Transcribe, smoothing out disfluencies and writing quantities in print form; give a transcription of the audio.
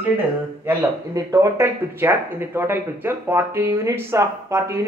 Yellow. In the total picture, 40 units.